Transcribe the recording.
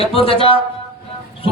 पण त्याच्या.